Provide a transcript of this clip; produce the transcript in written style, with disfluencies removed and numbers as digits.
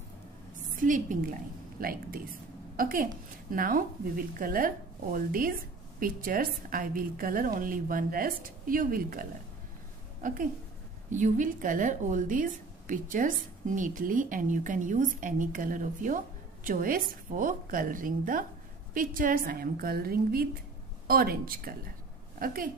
Sleeping line like this. Okay, now we will color all these pictures. I will color only one, rest you will color. Okay, you will color all these pictures neatly and you can use any color of your choice for coloring the pictures. I am coloring with orange color. Okay.